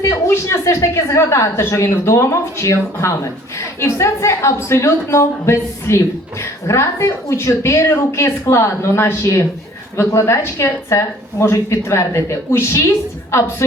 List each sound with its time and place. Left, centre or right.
0.0 s a woman's voice: left